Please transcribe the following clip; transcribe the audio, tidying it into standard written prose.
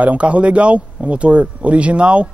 É um carro legal, um motor original.